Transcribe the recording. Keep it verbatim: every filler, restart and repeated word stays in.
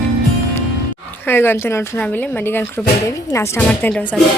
ಹೇಗಂತ ನೋಡ್ರಿ, ನಾವಿಲ್ಲಿ ಮನೆಗೆ ಅನ್ಕರು ಬಂದೇವಿ. ನಾಷ್ಟ ಮಾಡ್ತೇನೆ ರೀ ಒಂದು ಸ್ವಲ್ಪ.